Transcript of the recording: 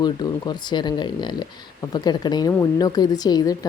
കിട്ടും കുറച്ച് നേരം കഴിഞ്ഞാൽ. അപ്പോൾ കിടക്കണതിന് മുന്നൊക്കെ ഇത് ചെയ്തിട്ടാൽ.